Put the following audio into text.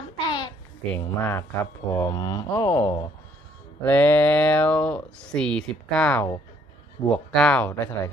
8 เก่งมากครับผม โอ้ แล้ว49บวก9ได้เท่าไหร่